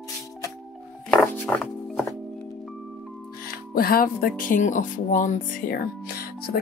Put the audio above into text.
We have the King of Wands here. So the